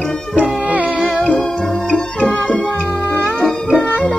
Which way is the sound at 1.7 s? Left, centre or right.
Left.